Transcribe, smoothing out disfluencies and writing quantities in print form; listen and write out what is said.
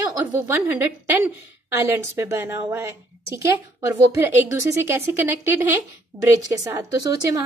और वो 110 आइलैंड्स पे बना हुआ है, ठीक है। और वो फिर एक दूसरे से कैसे कनेक्टेड हैं? ब्रिज के साथ। तो सोचे वहां।